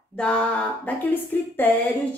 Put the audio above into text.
Daqueles critérios.